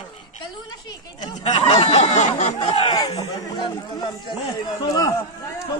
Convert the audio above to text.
Ka lu na hri kei chu.